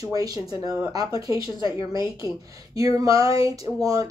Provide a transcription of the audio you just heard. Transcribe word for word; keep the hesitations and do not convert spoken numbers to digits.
Situations and uh, applications that you're making. You might want